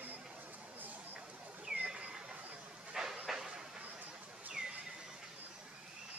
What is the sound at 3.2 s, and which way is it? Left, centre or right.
Train, centre.